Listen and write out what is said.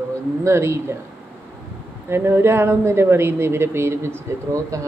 ഒന്നും അറിയില്ല. കാരണം ഒരാളൊന്നുമല്ല പറയുന്നത് ഇവരെ പേര് വെച്ചിട്ട് എത്രയോ.